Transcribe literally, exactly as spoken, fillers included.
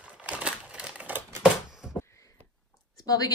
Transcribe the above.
It's probably